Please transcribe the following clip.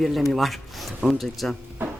Bir Lemi var. Onu çekeceğim.